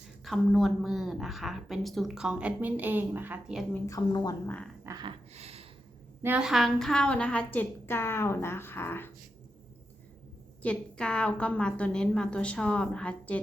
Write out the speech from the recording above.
คำนวณมือนะคะ เป็นสูตรของแอดมินเองนะคะ ที่แอดมินคำนวณมานะคะ แนวทางเข้านะคะ 79 นะคะ 79 ก็มาตัวเน้นมาตัวชอบนะคะ